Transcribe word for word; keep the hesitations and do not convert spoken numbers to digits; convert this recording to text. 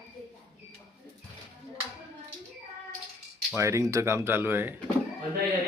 वायरिंगचं काम चालू आहे.